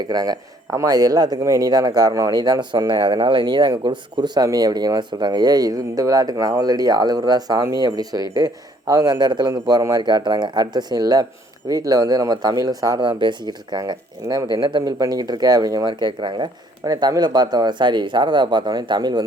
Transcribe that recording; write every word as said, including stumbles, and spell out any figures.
கேட்குறாங்க. ஆமாம், இது எல்லாத்துக்குமே நீ தானே காரணம், நீ தானே சொன்ன, அதனால் நீ தான் எங்கள் குரு குருசாமி அப்படிங்கிற மாதிரி சொல்கிறாங்க. ஏ இது இந்த விளையாட்டுக்கு நான் ஆல்ரெடி ஆள் விட்றா சாமி அப்படின்னு சொல்லிட்டு அவங்க அந்த இடத்துலேருந்து போகிற மாதிரி காட்டுறாங்க. அடுத்த சீனில் வீட்டில் வந்து நம்ம தமிழும் சாரதா பேசிக்கிட்டு இருக்காங்க. என்ன என்ன தமிழ் பண்ணிக்கிட்டு இருக்க அப்படிங்கிற மாதிரி கேட்குறாங்க. உடனே தமிழை பார்த்தோம், சாரி சாரதாவை பார்த்தோன்னே தமிழ் வந்து.